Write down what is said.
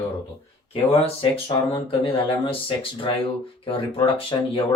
होतो. केवळ sex hormone कमी झाल्यामुळे सेक्स ड्राईव्ह किंवा रिप्रोडक्शन एवढा.